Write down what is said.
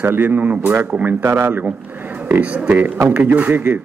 Saliendo uno pueda comentar algo, aunque yo sé que